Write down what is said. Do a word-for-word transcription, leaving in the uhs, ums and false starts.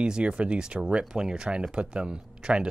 Easier for these to rip when you're trying to put them, trying to